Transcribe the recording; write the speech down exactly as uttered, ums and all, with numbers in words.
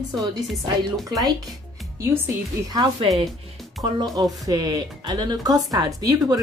So this is how it look like. You see it, it have a color of uh, I don't know, custard. Do you people